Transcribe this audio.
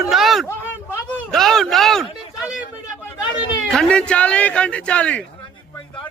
Down down down. ఖండించాలి, ఖండించాలి.